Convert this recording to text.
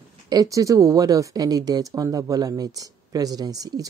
Etutu will ward off any debt under Bola Ahmed presidency. It